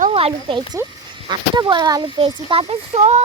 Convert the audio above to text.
আলু পেয়েছি, একটা বড় আলু পেয়েছি। তারপর সব।